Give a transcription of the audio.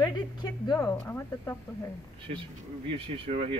Where did Kit go? I want to talk to her. She's right here.